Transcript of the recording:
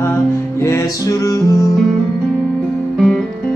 예수를.